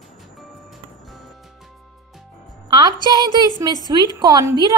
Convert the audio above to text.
आप चाहें तो इसमें स्वीट कॉर्न भी।